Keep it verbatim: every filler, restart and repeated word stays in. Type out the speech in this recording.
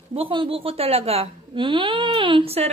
Bukong-buko talaga. Mmm, sarap.